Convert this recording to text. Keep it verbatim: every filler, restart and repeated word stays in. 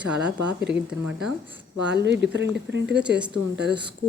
చాలా బాగా పెరిగిద్ది అనమాట. వాళ్ళు డిఫరెంట్ డిఫరెంట్గా చేస్తూ ఉంటారు. స్కూల్.